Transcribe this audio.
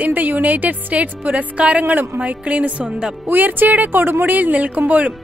In the United States പുരസ്കാരങ്ങളും മൈക്കിളിന് സ്വന്തം. ഉയർച്ചയുടെ കൊടുമുടിയിൽ നിൽക്കുമ്പോഴും